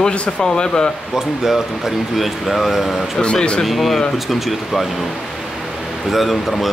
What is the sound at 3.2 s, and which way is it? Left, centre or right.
Speech, left.